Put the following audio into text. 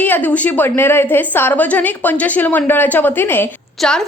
या दिवशी बडनेरा येथे सार्वजनिक पंचशील मंडळाच्या वतीने 4.